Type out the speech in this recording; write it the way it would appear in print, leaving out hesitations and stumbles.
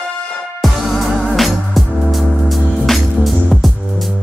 (no speech)